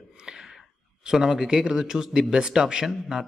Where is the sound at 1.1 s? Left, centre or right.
Centre.